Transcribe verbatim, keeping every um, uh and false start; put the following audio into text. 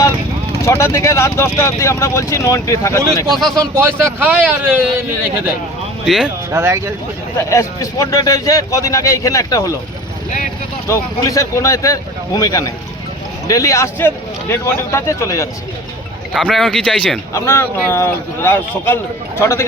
ছটা থেকে রাত দশটা অবধি আমরা বলছি নো এন্ট্রি থাকার পুলিশ প্রশাসন পয়সা খায় আর এ, রেখে দেয়। দিয়ে স্পট ডেট হয়েছে কদিন আগে, এখানে একটা হলো, তো পুলিশের কোনো এতে ভূমিকা নেই। ডেলি আসছে, ডেড বডি উঠাচ্ছে, চলে যাচ্ছে। আপনারা এখন কি চাইছেন? আপনার আহ, রা- সকাল ছটা থেকে।